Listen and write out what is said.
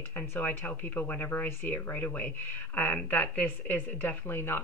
And so I tell people whenever I see it right away that this is definitely not